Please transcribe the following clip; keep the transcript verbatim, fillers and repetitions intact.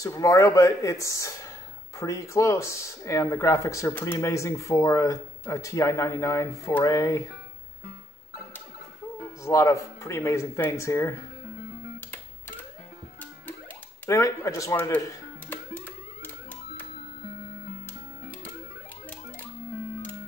Super Mario, but it's pretty close, and the graphics are pretty amazing for a, a T I ninety-nine four A. There's a lot of pretty amazing things here. But anyway, I just wanted to